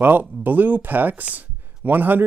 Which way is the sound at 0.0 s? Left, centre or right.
Right.